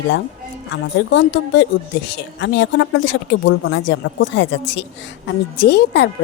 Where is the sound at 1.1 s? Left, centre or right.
Left.